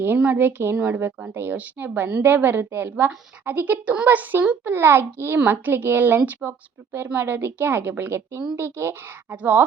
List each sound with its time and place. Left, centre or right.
0.2 s a woman's voice: right
9.3 s speech: right